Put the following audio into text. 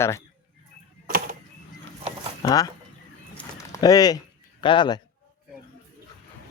हा, ए, काय आलाय?